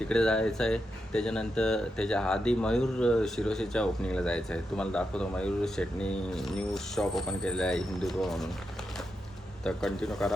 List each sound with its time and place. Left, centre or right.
0.0 s speech: centre
9.6 s speech: centre